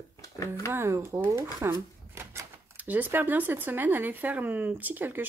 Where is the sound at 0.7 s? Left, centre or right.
Right.